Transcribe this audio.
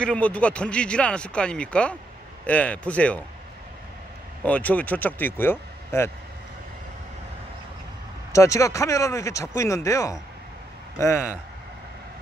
뭐 누가 던지지는 않았을 거 아닙니까? 예, 보세요. 저짝도 있고요. 예. 자, 제가 카메라로 이렇게 잡고 있는데요. 예.